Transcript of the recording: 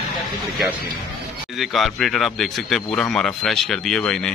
तो क्या सीन है। ये कारपोरेटर आप देख सकते हैं पूरा हमारा फ्रेश कर दिया भाई ने।